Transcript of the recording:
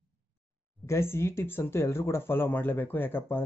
Guys, ಈ tips ಅಂತೂ ಎಲ್ಲರೂ ಕೂಡ ಫಾಲೋ ಮಾಡಲೇಬೇಕು. ಯಾಕಪ್ಪ.